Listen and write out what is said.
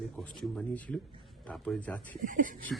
Costume বানিয়েছিল, তারপরে যাচ্ছে।